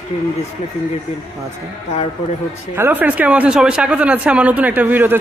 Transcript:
Screen display fingerprint. তারপরে হচ্ছে hello friends, কেমন আছেন সবাই? স্বাগত জানাচ্ছি আমার নতুন একটা ভিডিওতে।